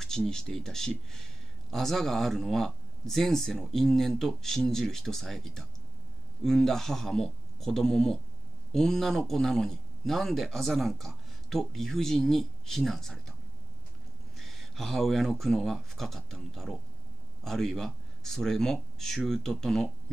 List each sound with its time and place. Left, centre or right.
0.3 s speech: centre
14.3 s speech: centre